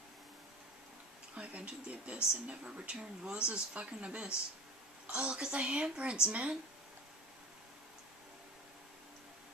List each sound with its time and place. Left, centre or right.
1.3 s speech: right